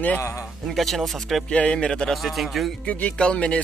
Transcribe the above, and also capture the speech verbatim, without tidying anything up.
ने हाँ हाँ इनका चैनल सब्सक्राइब किया है मेरा तरफ से thank you, क्योंकि कल मैंने।